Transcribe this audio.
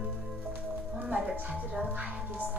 엄마를 찾으러 가야겠어.